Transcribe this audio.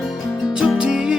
ทุกที